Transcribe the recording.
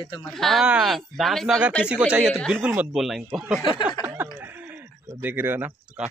हाँ, डांस में अगर किसी को चाहिए तो बिल्कुल मत बोलना इनको। तो देख रहे हो ना, तो।